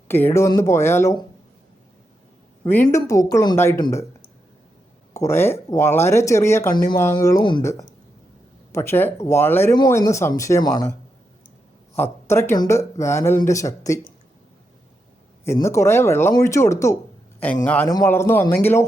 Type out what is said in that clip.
കേടുവന്ന് പോയാലോ? വീണ്ടും പൂക്കളുണ്ടായിട്ടുണ്ട്. കുറേ വളരെ ചെറിയ കണ്ണിമാങ്ങകളും ഉണ്ട്. പക്ഷേ വളരുമോ എന്ന് സംശയമാണ്. അത്രയ്ക്കുണ്ട് വേനലിന്റെ ശക്തി. ഇന്ന് കുറേ വെള്ളമൊഴിച്ചു കൊടുത്തു. എങ്ങാനും വളർന്നു വന്നെങ്കിലോ?